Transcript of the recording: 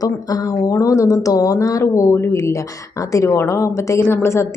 ഇപ്പം ഓണമെന്നൊന്നും തോന്നാറ് പോലും ഇല്ല. ആ തിരുവോണം ആകുമ്പോഴത്തേക്കിനും നമ്മൾ സദ്യ.